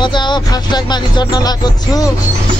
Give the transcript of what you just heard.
म चाहिँ अब फास्ट्याग माथि चढ्न लागेको छु।